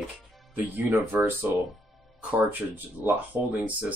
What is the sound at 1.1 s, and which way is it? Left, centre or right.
Speech, right.